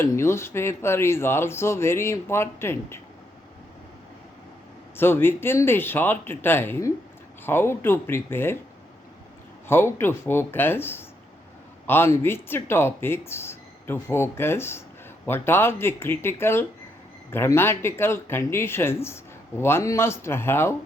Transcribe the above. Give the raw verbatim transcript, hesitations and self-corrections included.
Newspaper is also very important. So within the short time, how to prepare, how to focus, on which topics to focus, what are the critical grammatical conditions one must have.